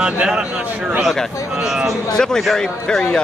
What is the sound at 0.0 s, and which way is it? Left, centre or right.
Speech, centre.